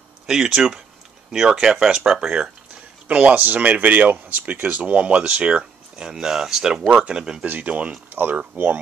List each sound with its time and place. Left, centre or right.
0.3 s speech: centre
3.1 s speech: right
7.4 s speech: right
8.1 s speech: right